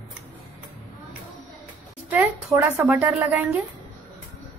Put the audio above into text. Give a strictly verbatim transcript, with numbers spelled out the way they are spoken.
इस पे थोड़ा सा बटर लगाएंगे।